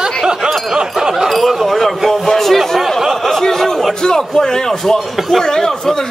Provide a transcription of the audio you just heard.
我总有点过分了。其实我知道郭然要说，郭然要说的是。